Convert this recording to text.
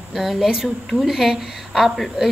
Lasso tool है। आप।